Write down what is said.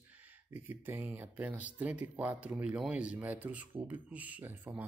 de que tem apenas 34 milhões de metros cúbicos, a informação.